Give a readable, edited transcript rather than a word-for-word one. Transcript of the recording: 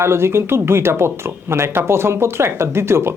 Biology কিন্তু দুইটা পত্র, মানে একটা প্রথম পত্র, একটা দ্বিতীয় পত্র।